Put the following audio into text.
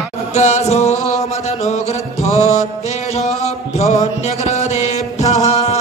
सोमतनो गृद्धोद्देशोभ्योऽन्यकृतेभ्यः।